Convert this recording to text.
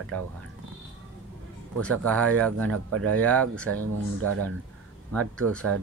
Katawhan. Usa ka hayag nga nagpadayag sa imong dalan ngadto sa.